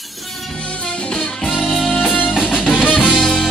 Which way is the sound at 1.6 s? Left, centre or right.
Centre.